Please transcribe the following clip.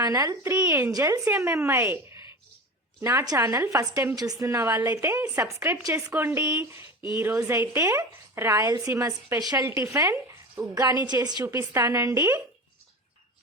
Channel 3 Angels MMI. నా channel first time చూస్తున్న వాళ్ళైతే సబ్స్క్రైబ్ చేసుకోండి. ఈరోజైతే రాయలసీమ స్పెషల్ టిఫిన్ ఉగ్గాని చేసి చూపిస్తానండి.